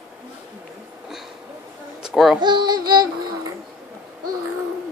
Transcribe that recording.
Squirrel.